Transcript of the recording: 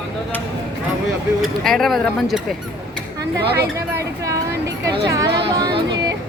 హైదరాబాద్ రమ్మని చెప్పే. అందరు హైదరాబాద్కి రావండి, ఇక్కడ చాలా బాగుంది.